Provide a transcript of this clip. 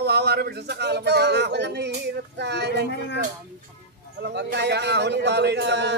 Kawawa rin magsasaka, walang mag-aahon. Walang hihirap sa hilahin dito. Walang mag-aahon ng palay nila.